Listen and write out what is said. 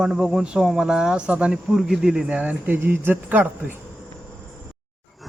पण बघून सोमाला सदानी पोरगी दिली नाही आणि त्याची इज्जत काढतोय.